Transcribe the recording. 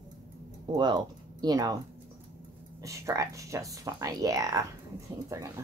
will, you know, stretch just fine. Yeah, I think they're gonna.